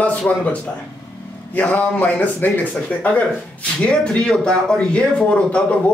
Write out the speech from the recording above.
+1 बचता है, यहां माइनस नहीं लिख सकते। अगर ये 3 होता और ये 4 होता तो वो।